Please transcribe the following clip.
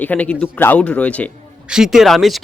এখানে কিন্তু ক্রাউড রয়েছে। শীতের আমেজ।